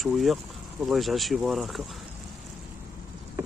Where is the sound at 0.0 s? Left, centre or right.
Centre.